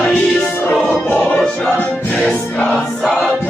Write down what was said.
Іскро Божа, несказанна.